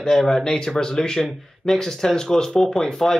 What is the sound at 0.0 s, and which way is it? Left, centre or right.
Speech, centre.